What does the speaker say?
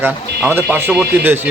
আমাদের পার্শ্ববর্তী দেশ।